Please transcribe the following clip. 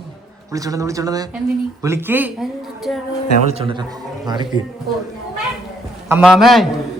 വിളിച്ചോണ്ടെന്ന്, വിളിച്ചോണ്ടെന്ന്, വിളിക്ക്. ഞാൻ വിളിച്ചോണ്ടിരാ, മാറിക്ക്. അമ്മാമേ.